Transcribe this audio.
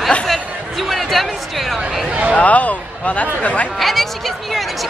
I said, do you want to demonstrate on me? Oh, well, that's a good line. And then she kissed me here, and then she